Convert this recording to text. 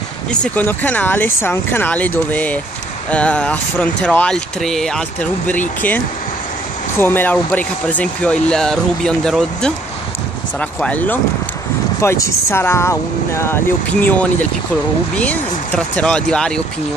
Il secondo canale sarà un canale dove affronterò altre rubriche, come la rubrica per esempio il Ruby on the Road, sarà quello. Poi ci sarà le opinioni del piccolo Ruby, tratterò di varie opinioni.